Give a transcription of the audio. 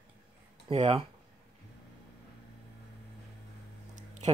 Yeah.